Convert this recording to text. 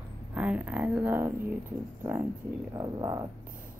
And I love YouTube plenty, a lot.